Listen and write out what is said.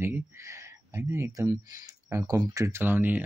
कि होइन, एकदम कम्प्युटर चलाउने।